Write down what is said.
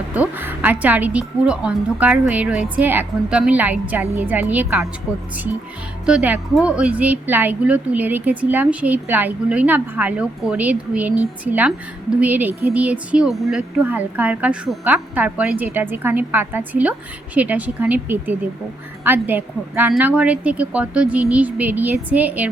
তো আর চারিদিক পুরো অন্ধকার হয়ে রয়েছে, এখন তো আমি লাইট জ্বালিয়ে জ্বালিয়ে কাজ করছি। তো দেখো ওই যেই প্লাইগুলো তুলে রেখেছিলাম সেই প্লাইগুলোই না ভালো করে ধুয়ে নিচ্ছিলাম, ধুয়ে রেখে দিয়েছি। ওগুলো একটু হালকা হালকা শোকাক, তারপরে যেটা যেখানে পাতা ছিল সেটা সেখানে পেতে দেবো। আর দেখো রান্নাঘরের থেকে কত জিনিস বেরিয়েছে। এর।